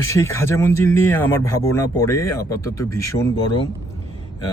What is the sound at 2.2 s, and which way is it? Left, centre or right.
Speech, left.